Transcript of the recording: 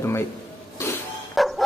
Twmei.